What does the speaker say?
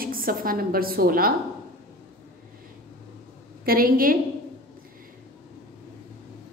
सफ़ा नंबर 16 करेंगे।